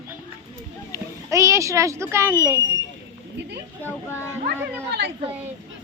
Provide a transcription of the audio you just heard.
यशराज, तू काय आणले?